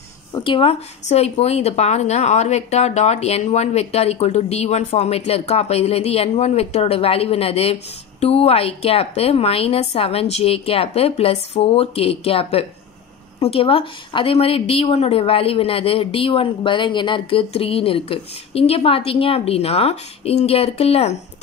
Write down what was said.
ஓகேவா? ஸோ இப்போ இதை பாருங்கள், r vector dot n1 vector equal to d1 ஃபார்மேட்டில் இருக்கா? அப்போ இதுலேருந்து n1 வெக்டரோட வேல்யூ என்னது? 2 i cap minus 7 j cap plus 4 k cap. ஓகேவா? அதே மாதிரி டி ஒன்னோடைய வேல்யூ என்னது? டி ஒனுக்கு பதிலாக இங்கே என்ன இருக்குது? த்ரீன்னு இருக்குது. இங்கே பார்த்தீங்க அப்படின்னா இங்கே இருக்குல்ல.